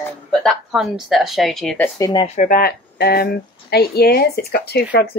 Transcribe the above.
But that pond that I showed you that's been there for about 8 years, it's got two frogs.